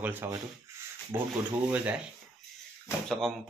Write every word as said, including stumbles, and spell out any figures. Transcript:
চাওক, এইটো বহুত গধুৰ হৈ যায় কমচে কম।